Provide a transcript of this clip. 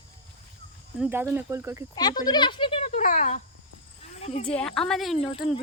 দাদু কল করে। এত দূরে আসলি কেন তোরা? যে আমাদের নতুন।